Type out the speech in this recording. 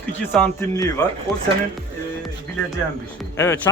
2 santimliği var. O senin bileceğin bir şey. Evet.